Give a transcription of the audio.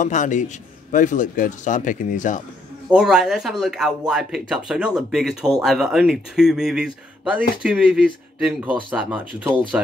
£1 each. Both look good, so I'm picking these up. Alright, let's have a look at what I picked up. So not the biggest haul ever, only two movies, but these two movies didn't cost that much at all, so.